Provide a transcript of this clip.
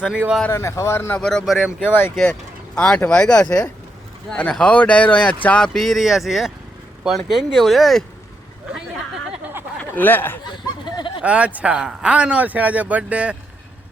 શનિવાર અને સવારના બરોબર એમ કહેવાય કે 8 વાગ્યા છે અને હવ ડાયરો અહીંયા ચા પી રહ્યા છીએ. પણ કેમ ગયું એ લે? અચ્છા, આનો છે આજે બર્થડે.